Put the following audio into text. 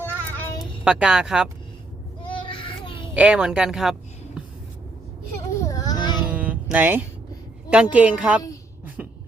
ปากกาครับ แอร์เหมือนกันครับ ไหน กางเกงครับ